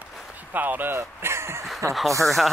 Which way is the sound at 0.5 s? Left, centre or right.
Right.